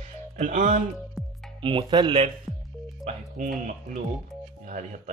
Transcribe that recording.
الآن مثلث راح يكون مقلوب بهذه الطريقة.